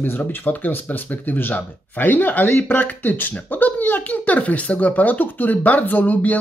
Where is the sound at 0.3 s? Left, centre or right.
Left.